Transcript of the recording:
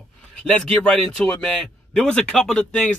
Let's get right into it, man. There was a couple of things.